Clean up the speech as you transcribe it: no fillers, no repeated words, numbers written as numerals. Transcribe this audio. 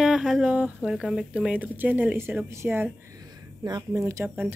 Halo, welcome back to my YouTube channel Isel Official. Nah, aku mengucapkan